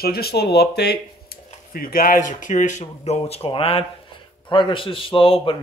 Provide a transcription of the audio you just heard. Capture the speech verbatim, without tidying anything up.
So just a little update for you guys who are curious to know what's going on. Progress is slow, but